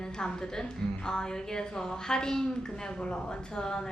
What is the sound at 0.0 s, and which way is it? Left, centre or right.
A woman's voice, centre.